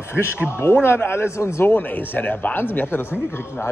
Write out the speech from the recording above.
Frisch gebonert alles und so. Und ey, ist ja der Wahnsinn. Wie habt ihr das hingekriegt in einer